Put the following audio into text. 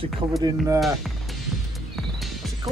Covered in what's it called?